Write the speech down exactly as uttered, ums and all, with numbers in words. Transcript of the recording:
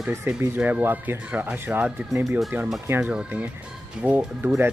तो इससे भी जो है वो आपकी हशरात जितने भी होती हैं और मक्खियाँ जो होती हैं वो दूर रहती।